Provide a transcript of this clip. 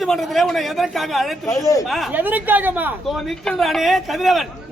நீதிமன்றத்திலே உன்னை எதற்காக அழைத்து? எதற்காகமா? நிற்கின்றானே கதிரவன்.